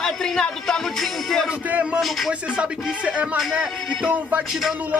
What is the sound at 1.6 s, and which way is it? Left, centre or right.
Music, centre.